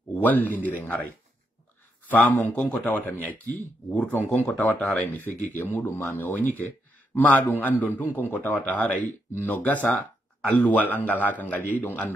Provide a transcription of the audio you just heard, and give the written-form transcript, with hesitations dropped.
Wallindiren haray. Faamon kon ko tawata mi accii, wurton kon ko tawata haray mi feggike e muɗum maa mi ooñike, maa ɗum anndon tun kon ko tawata haray no gasa alluwal an ngal haa ka ngal yehi ɗon anndon.